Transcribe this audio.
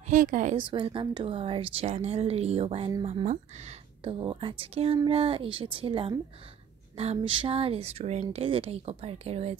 Hey guys, welcome to our channel Rio and Mama. তো আজকে আমরা এসেছিলাম ধামসা রেস্টুরেন্টে, যেটা ইকো পার্কে রয়েছে।